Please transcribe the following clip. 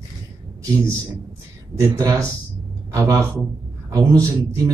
15. Detrás, abajo, a unos centímetros.